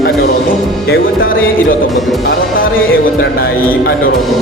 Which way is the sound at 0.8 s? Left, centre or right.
Left.